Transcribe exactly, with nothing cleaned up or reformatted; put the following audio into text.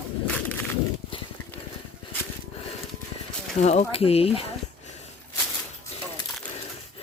Ah, okay.